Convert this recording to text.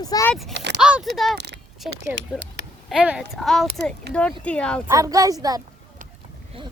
Saat 6'da çekeceğiz. Dur. Evet, 6, 4 değil 6. Arkadaşlar.